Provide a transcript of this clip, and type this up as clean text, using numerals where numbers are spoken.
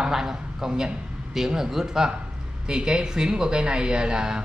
Lanh không? Công nhận tiếng là good phải không? Thì cái phím của cây này là.